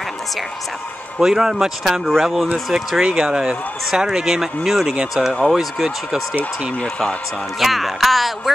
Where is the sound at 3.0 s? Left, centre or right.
Centre.